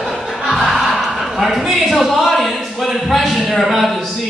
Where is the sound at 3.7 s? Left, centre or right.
Centre.